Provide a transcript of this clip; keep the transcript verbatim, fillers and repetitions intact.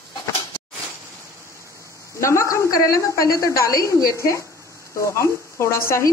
नमक हम करेला में पहले तो डाले ही हुए थे, तो हम थोड़ा सा ही।